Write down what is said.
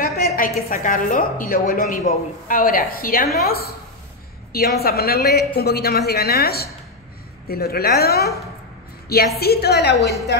Wrapper hay que sacarlo y lo vuelvo a mi bowl. Ahora giramos y vamos a ponerle un poquito más de ganache del otro lado. Y así toda la vuelta.